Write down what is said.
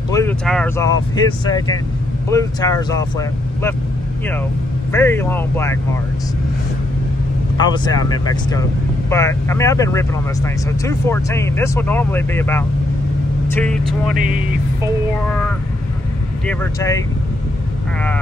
Blew the tires off, hit second, blew the tires off, left, you know, very long black marks. Obviously, I'm in Mexico, but I mean, I've been ripping on this thing. So 214, this would normally be about 224, give or take.